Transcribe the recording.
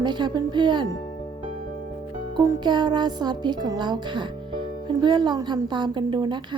ไหมคะเพื่อนๆ กุ้งแก้วราดซอสพริกของเราค่ะ เพื่อนๆลองทำตามกันดูนะคะ